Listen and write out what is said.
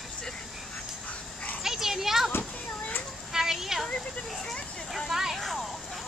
Hey, Danielle. How are you? Sorry for the distraction. You're fine.